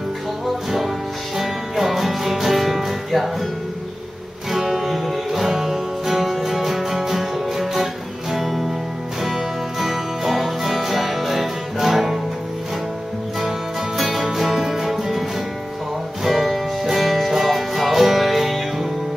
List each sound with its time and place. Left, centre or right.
0.7 s music: centre
4.5 s music: centre
14.0 s music: centre
16.3 s music: centre